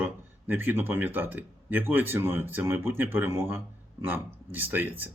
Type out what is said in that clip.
Необхідно пам'ятати, якою ціною ця майбутня перемога нам дістається.